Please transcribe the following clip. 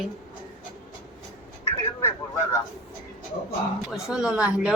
ও শোনো না।